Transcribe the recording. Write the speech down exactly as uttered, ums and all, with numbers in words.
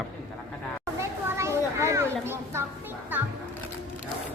ได้ตัวอะไร อยากได้โดเรมอน ติ๊กต๊อกติ๊กต๊อก